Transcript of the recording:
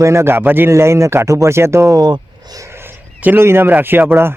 ભાઈને ગાભાજીને લઈને કાઠું પડશે તો કેટલું ઇનામ રાખશું આપણે?